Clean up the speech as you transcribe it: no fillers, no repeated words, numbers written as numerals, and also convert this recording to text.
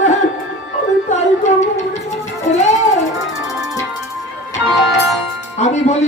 আমি তাই করবো। আমি বলি।